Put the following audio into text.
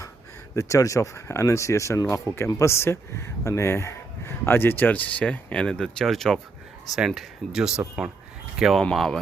The church of અનન્સિએશનનું આખું campus છે અને આ જે ચર્ચ છે એને the Church of Saint Joseph પણ કહેવામાં આવે.